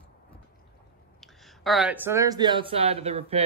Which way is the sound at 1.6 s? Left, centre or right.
Centre.